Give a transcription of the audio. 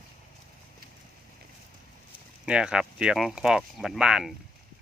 เนี่ยครับเลี้ยงคอกบ้านๆ